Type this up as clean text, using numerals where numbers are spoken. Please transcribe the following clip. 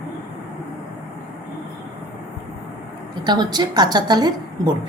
এটা হচ্ছে কাঁচা তালের বরফি।